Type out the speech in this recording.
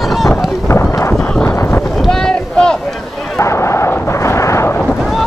Hyvä Erkka!